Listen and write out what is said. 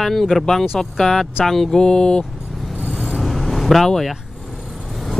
Gerbang Shortcut Canggu Berawa ya.